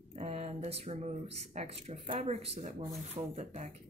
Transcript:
And this removes extra fabric so that when we fold it back